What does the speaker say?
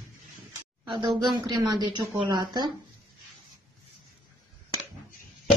Adăugăm crema de ciocolată.